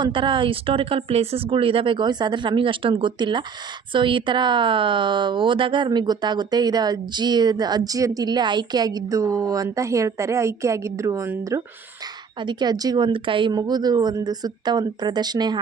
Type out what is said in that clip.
ಒಂಥರ ಹಿಸ್ಟೋರಿಕಲ್ ಪ್ಲೇಸಸ್ಗಳು ಇದ್ದಾವೆ ಗಾಯ್ಸ್, ಆದರೆ ನಮಗೆ ಅಷ್ಟೊಂದು ಗೊತ್ತಿಲ್ಲ. ಸೊ ಈ ಥರ ಹೋದಾಗ ನಮಗೆ ಗೊತ್ತಾಗುತ್ತೆ, ಇದು ಅಜ್ಜಿ ಅಜ್ಜಿ ಅಂತ ಇಲ್ಲೇ ಆಯ್ಕೆಯಾಗಿದ್ದು ಅಂತ ಹೇಳ್ತಾರೆ, ಆಯ್ಕೆಯಾಗಿದ್ದರು ಅಂದರು. ಅದಕ್ಕೆ ಅಜ್ಜಿಗೆ ಒಂದು ಕೈ ಮುಗಿದು ಒಂದು ಸುತ್ತ ಒಂದು ಪ್ರದಕ್ಷಿಣೆ.